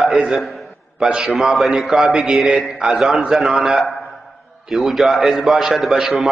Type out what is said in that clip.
جائز، پس شما به نکاح بگیرید از آن زنانه که او جایز باشد به شما.